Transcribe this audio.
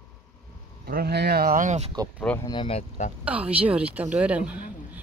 Prohneme lanovko, prohneme tak. Oh, že jo, teď tam dojedem.